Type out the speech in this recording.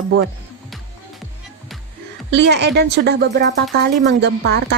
Lia Eden sudah beberapa kali menggemparkan.